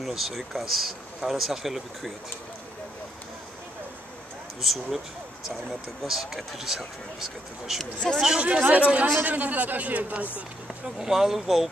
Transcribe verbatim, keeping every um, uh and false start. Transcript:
ნინოს, ეკას, არასახელები ქვიათ. უსურვებ წარმატებას კეთილი საქმეების კეთებაში. მადლობა.